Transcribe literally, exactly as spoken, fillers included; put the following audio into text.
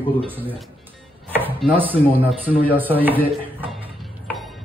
ことですね。ナスも夏の野菜で。